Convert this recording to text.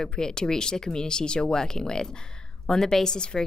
Appropriate to reach the communities you're working with. On the basis, for